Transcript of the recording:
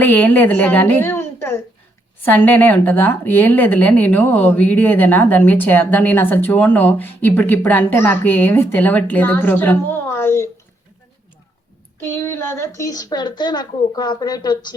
ఏం లేదులే కానీ. సండేనే ఉంటది. సండేనే ఉంటుందా? ఏం లేదులే, నేను వీడియో ఏదైనా దాని మీద చేద్దాం. నేను అసలు చూడను ఇప్పటికిప్పుడు, అంటే నాకు ఏమీ తెలవట్లేదు ప్రోగ్రామ్. లాస్ట్ టైము అది టీవీలో అదే తీసి పెడితే నాకు కాపీరైట్ వచ్చి.